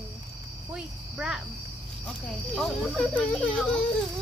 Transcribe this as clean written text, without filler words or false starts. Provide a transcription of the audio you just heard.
Uy, bra. Okay. Oh, unog na niya. Oh.